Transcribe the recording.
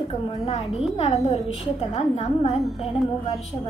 முன்னாடி நடந்த ஒரு விஷயத்தை தான் நம்ம தினமும் வருஷ.